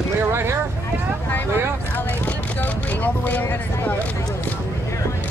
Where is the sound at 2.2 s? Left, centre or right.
Left.